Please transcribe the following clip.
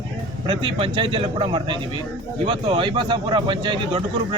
ಪ್ರತಿ ಪಂಚಾಯಿತಿಯಲ್ಲೂ ಕೂಡ ಮಾಡ್ತಾ ಇದ್ದೀವಿ. ಇವತ್ತು ಐಬಸಾಪುರ ಪಂಚಾಯಿತಿ ದೊಡ್ಡ.